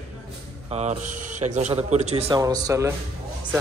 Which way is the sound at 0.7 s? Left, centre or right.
Right.